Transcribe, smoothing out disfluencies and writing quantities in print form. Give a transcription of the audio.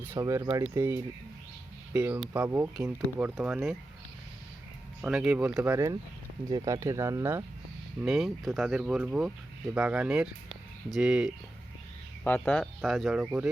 সবের বাড়িতেই পাবো, কিন্তু বর্তমানে অনেকেই বলতে পারেন যে কাঠের রান্না নেই। তো তাদের বলবো যে বাগানের যে পাতা তা জড়ো করে।